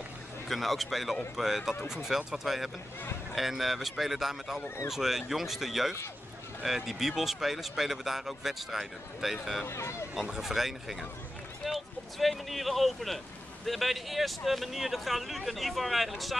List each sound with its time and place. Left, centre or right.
0.5 s speech: centre
9.7 s speech: left
10.3 s speech: centre